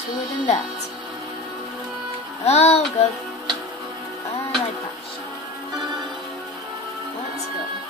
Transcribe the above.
To it than that. Oh god. And I crashed. Let's go.